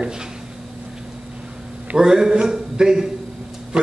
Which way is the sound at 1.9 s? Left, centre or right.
Centre.